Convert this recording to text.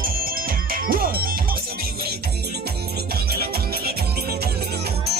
One.